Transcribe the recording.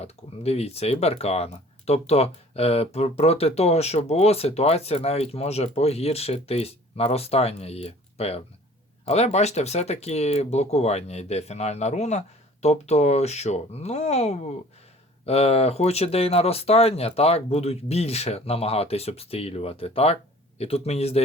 Дивіться, і Беркана. Тобто, проти того, що було, ситуація навіть може погіршитись, наростання є певне. Але бачите, все-таки блокування йде, фінальна руна. Тобто, що? Ну, хоч іде і наростання, так, будуть більше намагатись обстрілювати, так? І тут мені здається,